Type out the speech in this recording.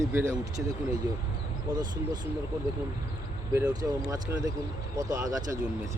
বেড়ে উঠছে। দেখুন এই যে কত সুন্দর সুন্দর করে দেখুন বেড়ে উঠছে, এবং মাঝখানে দেখুন কত আগাছা জন্মেছে।